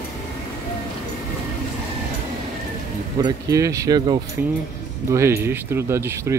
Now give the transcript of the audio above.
E por aqui chega ao fim do registro da destruição.